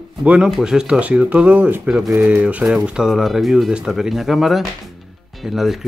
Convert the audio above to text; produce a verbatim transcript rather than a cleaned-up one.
Bueno, pues esto ha sido todo. Espero que os haya gustado la review de esta pequeña cámara. En la descripción